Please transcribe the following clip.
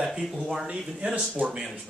People who aren't even in a sport management.